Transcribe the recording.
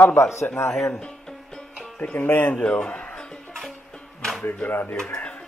Thought about sitting out here and picking banjo. Might be a good idea.